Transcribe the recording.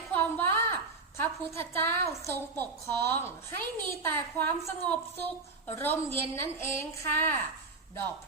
ความว่า พระพุทธเจ้าทรงปกครองให้มีแต่ความสงบสุขร่มเย็นนั่นเองค่ะ ดอก